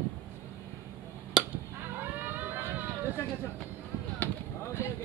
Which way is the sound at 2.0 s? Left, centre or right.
Right.